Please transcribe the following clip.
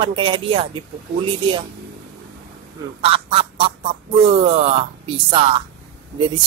Kayak dia, dipukuli dia. Tap tap tap tap, wah, pisah. Jadi.